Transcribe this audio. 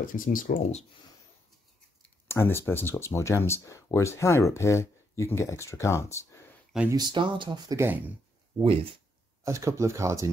Collecting some scrolls. And this person's got some more gems, whereas higher up here, you can get extra cards. Now you start off the game with a couple of cards in.